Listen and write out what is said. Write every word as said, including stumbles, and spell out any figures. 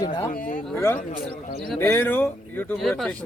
ఇగో నేను యూట్యూబ్ లో చేసిన.